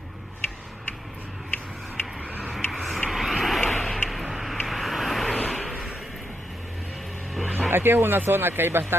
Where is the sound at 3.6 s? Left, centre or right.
Centre.